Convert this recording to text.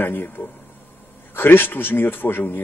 Na niebo. Chrystus mi otworzył niebo.